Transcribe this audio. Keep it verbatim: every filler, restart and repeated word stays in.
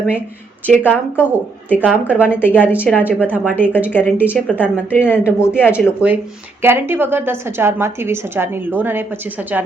તમે જે કામ કહો તે કામ કરવાની તૈયારી છે. આજે બધા માટે એક જ ગેરંટી છે, પ્રધાનમંત્રી નરેન્દ્ર મોદી. આજે લોકોએ ગેરંટી વગર દસ હજારમાંથી વીસ હજારની લોન અને પચીસ હજાર.